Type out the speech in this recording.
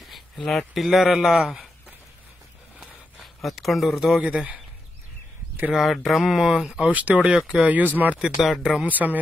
ಎಲ್ಲ ಟಿಲ್ಲರ್ ಎಲ್ಲ ಹತ್ಕೊಂಡು ಉರ್ದೋಗಿದೆ. ತಿರ್ಗಾ ಡ್ರಮ್ ಔಷಧಿ ಹೊಡಿಯೋಕೆ ಯೂಸ್ ಮಾಡ್ತಿದ್ದ ಡ್ರಮ್ ಸಮೇತ.